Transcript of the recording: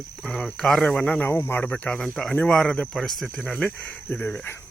ಕಾರ್ಯವನ್ನು ನಾವು ಮಾಡಬೇಕಾದಂಥ ಅನಿವಾರ್ಯದ ಪರಿಸ್ಥಿತಿನಲ್ಲಿ ಇದ್ದೇವೆ.